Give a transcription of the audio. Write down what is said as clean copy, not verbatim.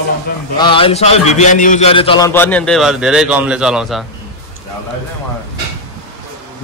अहिले सबै VPN use गरेर चलाउनु पर्ने नि, त्यही भएर धेरै कमले चलाउँछ।